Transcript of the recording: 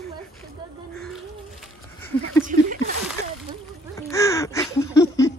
मस्त गगन में।